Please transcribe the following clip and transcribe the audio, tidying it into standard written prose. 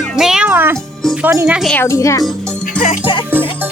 แมวอ่ะ ตอนนี้นะคือแอวดีแท้